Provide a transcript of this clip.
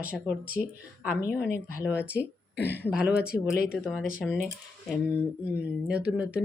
আশা করছি আমিও অনেক ভালো আছি। ভালো আছি বলেই তো তোমাদের সামনে নতুন নতুন।